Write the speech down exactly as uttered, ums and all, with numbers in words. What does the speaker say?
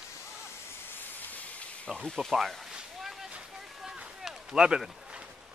A hoop of fire. Lebanon.